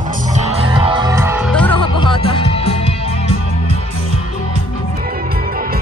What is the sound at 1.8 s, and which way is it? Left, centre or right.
Music, centre.